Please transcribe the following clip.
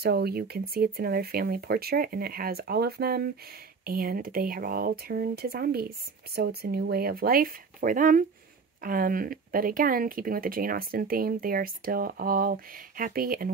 So you can see it's another family portrait, and it has all of them, and they have all turned to zombies. So it's a new way of life for them. But again, keeping with the Jane Austen theme, they are still all happy and